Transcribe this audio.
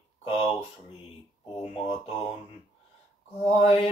Rikkaus riippumaton.